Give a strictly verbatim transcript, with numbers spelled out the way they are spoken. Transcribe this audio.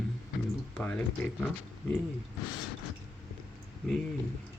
มีลูกปลาเล็กๆเนาะนี่ นี่